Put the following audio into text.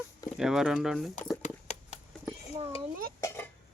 ఎవరు? నాని.